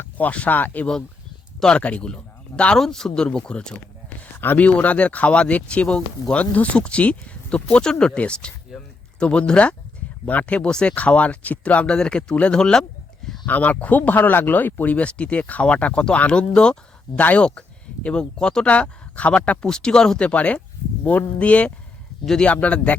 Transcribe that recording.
কষা এবং তরকারিগুলো দারুণ সুন্দর মুখরোচক। আমি ওনাদের খাওয়া দেখছি এবং গন্ধ শুকছি, তো প্রচণ্ড টেস্ট। তো বন্ধুরা, মাঠে বসে খাওয়ার চিত্র আপনাদেরকে তুলে ধরলাম। আমার খুব ভালো লাগলো এই পরিবেশটিতে খাওয়াটা কত আনন্দদায়ক এবং কতটা খাবারটা পুষ্টিকর হতে পারে। মন দিয়ে যদি আপনারা দেখেন।